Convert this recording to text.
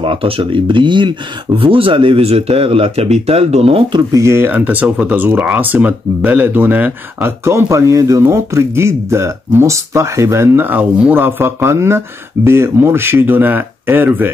17 إبريل. Vous allez visiter la capitale de notre pays، أنت سوف تزور عاصمة بلدنا، accompagné de notre guide، مصطحبا أو مرافقا بمرشدنا إيرفي.